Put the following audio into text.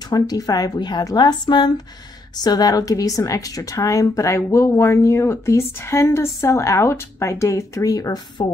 25 we had last month. So that'll give you some extra time, but I will warn you, these tend to sell out by day 3 or 4.